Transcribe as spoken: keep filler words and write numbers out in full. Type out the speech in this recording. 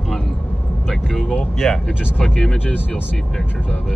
On like Google, Yeah. and just click images, you'll see pictures of it.